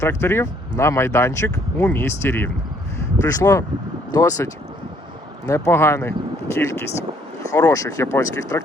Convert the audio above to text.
Тракторів на майданчик у місті Рівне. Прийшло досить непогана кількість хороших японських тракторів.